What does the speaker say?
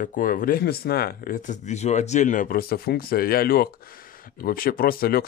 Такое время сна, это еще отдельная просто функция. Я лег, вообще просто лег.